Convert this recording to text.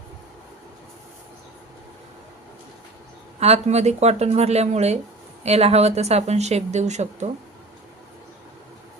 आतमध्ये कॉटन भरल्यामुळे याला हवं तसा आपण शेप देऊ शकतो.